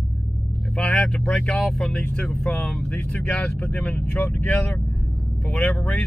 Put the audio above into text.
If I have to break off from these two guys, put them in the truck together for whatever reason.